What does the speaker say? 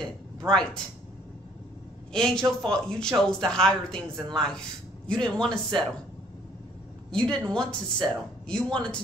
Bright. It ain't your fault you chose the higher things in life. You didn't want to settle. You didn't want to settle. You wanted to